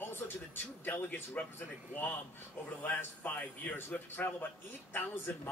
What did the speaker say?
Also to the two delegates who represented Guam over the last 5 years, who have to travel about 8,000 miles.